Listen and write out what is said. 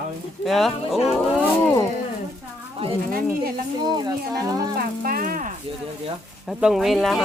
เหรอโอ้ อันนั้นมีเห็ดละโงกมีอันนั้นมาฝากป้า เดี๋ยว ต้องเว้นแล้ว